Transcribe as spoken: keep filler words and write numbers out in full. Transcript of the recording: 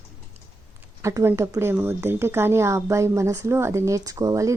అటువంటప్పుడు ఏమవుద్దంటే, కానీ ఆ అబ్బాయి మనసులో అది నేర్చుకోవాలి.